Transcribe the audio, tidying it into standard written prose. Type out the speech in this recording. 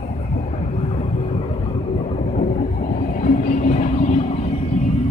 (no speech)